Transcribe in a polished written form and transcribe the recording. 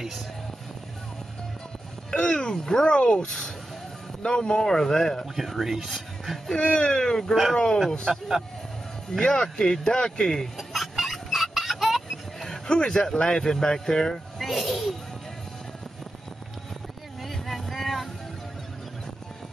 Ooh, gross. No more of that. Look at Reese. Ew, gross. Yucky ducky. Who is that laughing back there?